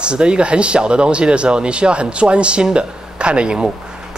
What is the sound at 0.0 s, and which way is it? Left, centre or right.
Speech, right.